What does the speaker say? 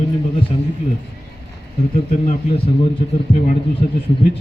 मग सांगितलं, खरं तर त्यांना आपल्या सर्वांच्यातर्फे वाढदिवसाच्या शुभेच्छा.